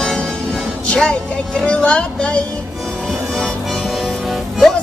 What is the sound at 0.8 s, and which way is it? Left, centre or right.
Vehicle, centre.